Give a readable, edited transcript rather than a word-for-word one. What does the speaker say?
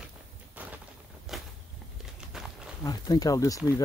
I think I'll just leave